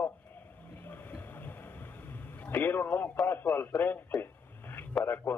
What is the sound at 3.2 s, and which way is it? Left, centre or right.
Speech, left.